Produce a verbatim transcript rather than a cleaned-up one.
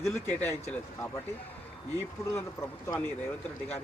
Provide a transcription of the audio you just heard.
నిధులు కేటాయించలేదు. కాబట్టి ఇప్పుడున్న ప్రభుత్వాన్ని రేవంత్ రెడ్డి గారిని.